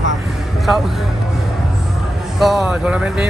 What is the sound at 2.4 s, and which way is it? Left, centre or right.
Speech, centre.